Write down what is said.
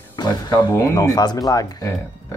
Vai ficar bom. Não faz milagre. É.